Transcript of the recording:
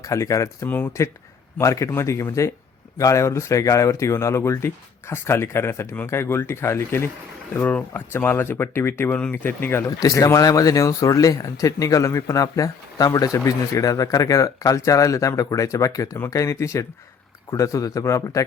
खाली करायचं. त्याच्यामुळे थेट मार्केटमध्ये म्हणजे गाळ्यावर, दुसऱ्या गाळ्यावरती घेऊन आलो गोल्टी खास खाली करण्यासाठी. मग काय गोल्टी खाली केली, त्याबरोबर आजच्या मालाची पट्टी बिट्टी बनवून थेट निघालो. तिसऱ्या माळ्यामध्ये नेऊन सोडले आणि थेट निघालो मी पण आपल्या तांबड्याच्या बिझनेसकडे. आता कालच्या राहिले तांबड्या खुडायच्या बाकी होते. मग काही नितीन शेट खुडत होतं, त्याबरोबर आपलं.